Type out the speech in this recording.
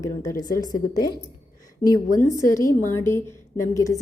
Result ಸಿಗುತ್ತೆ. ನೀವು ಒಂದು ಸರಿ ಮಾಡಿ ನಮಗೆ.